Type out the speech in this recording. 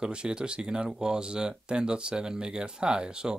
Oscillator signal was 10.7 MHz higher. So